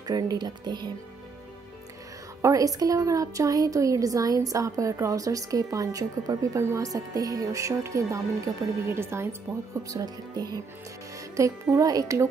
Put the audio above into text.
Trendy लगते हैं। और इसके अलावा अगर आप चाहें तो ये डिज़ाइंस आप ट्राउज़र्स के पांचों के ऊपर भी बनवा सकते हैं और शर्ट के दामन के ऊपर भी ये डिज़ाइंस बहुत खूबसूरत लगते हैं। तो एक पूरा एक लुक।